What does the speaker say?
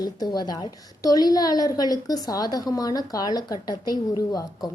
செலுத்துவதால் தொழிலாளர்களுக்கு சாதகமான காலகட்டத்தை உருவாக்கும்.